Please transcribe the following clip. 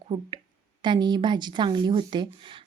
कूट, त्यांनी ही भाजी चांगली होते.